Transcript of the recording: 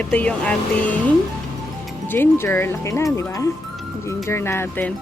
Ito yung ating ginger. Laki na, di ba? Ginger natin.